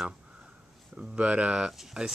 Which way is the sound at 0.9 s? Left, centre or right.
Centre.